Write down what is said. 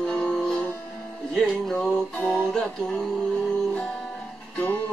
ရိပ်လိုကိုရတူ။